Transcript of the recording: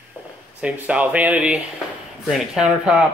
Same style vanity, granite countertop.